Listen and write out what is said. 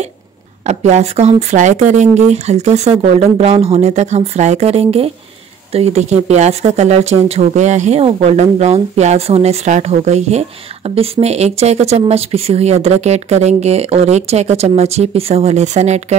अब प्याज को हम फ्राई करेंगे, हल्का सा गोल्डन ब्राउन होने तक हम फ्राई करेंगे। तो ये देखें प्याज का कलर चेंज हो गया है और गोल्डन ब्राउन प्याज होने स्टार्ट हो गई है। अब इसमें 1 चाय का चम्मच पिसी हुई अदरक ऐड करेंगे और 1 चाय का चम्मच ही पिसा हुआ लहसुन ऐड कर।